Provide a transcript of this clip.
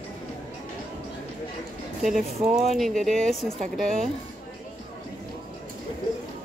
Telefone, endereço, Instagram.